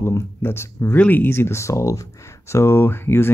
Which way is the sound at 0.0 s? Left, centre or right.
Left.